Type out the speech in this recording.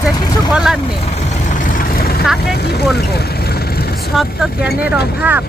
কিছু বলার নেই, কাকে কি বলবো, সব তো জ্ঞানের অভাব।